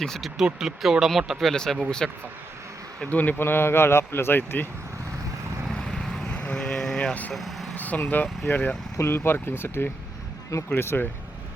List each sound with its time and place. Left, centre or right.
0.0 s speech: centre
0.3 s speech: centre
3.1 s speech: left
3.4 s speech: left
5.7 s vehicle: centre
6.2 s vehicle: left
7.3 s vehicle: centre
7.8 s speech: left
9.0 s speech: left